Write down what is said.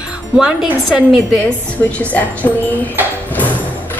Wandave sent me this, which is actually